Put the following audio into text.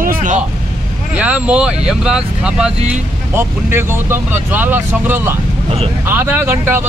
यहाँ म हेमराज थापाजी, म पुण्य गौतम र ज्वाला सङ्ग्रौला आधा घन्टा।